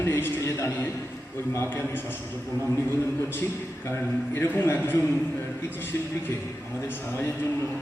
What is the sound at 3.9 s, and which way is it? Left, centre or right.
A man's voice, left.